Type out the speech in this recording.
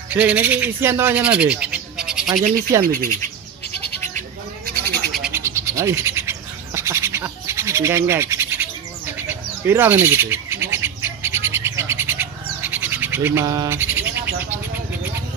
Dek, ini iki isian to pancen, Dek? Pancen isian iki. Ayo. Engkek. Piro ngene iki, Dek? 5.